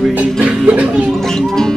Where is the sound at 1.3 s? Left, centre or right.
Centre.